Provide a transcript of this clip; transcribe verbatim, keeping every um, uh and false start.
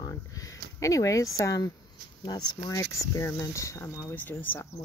On. Anyways, um, that's my experiment. I'm always doing something.